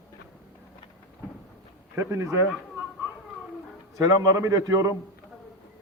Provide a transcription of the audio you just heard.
Hepinize selamlarımı iletiyorum.